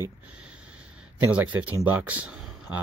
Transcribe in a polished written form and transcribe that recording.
I think it was like 15 bucks.